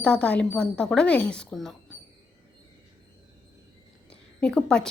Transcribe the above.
మిగతా తాలింపు అంతా కూడా వేసేసుకుందాం. మీకు పచ్చి